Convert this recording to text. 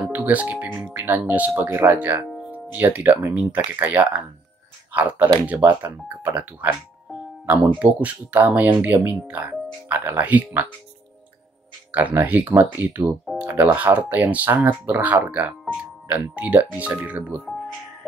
Tugas kepemimpinannya sebagai raja, ia tidak meminta kekayaan, harta dan jabatan kepada Tuhan. Namun fokus utama yang dia minta adalah hikmat. Karena hikmat itu adalah harta yang sangat berharga dan tidak bisa direbut.